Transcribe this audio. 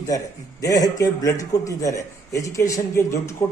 ದೇಹಕ್ಕೆ ಬ್ಲಡ್ ಕೊಟ್ಟಿದ್ದಾರೆ, ಎಜುಕೇಷನ್ಗೆ ದುಡ್ಡು.